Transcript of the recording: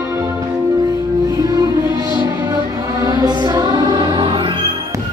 When you wish upon a star.